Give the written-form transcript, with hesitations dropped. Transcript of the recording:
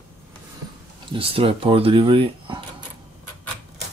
Let's try power delivery.